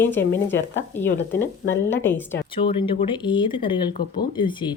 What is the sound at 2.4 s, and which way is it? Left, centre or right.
A woman's voice, centre.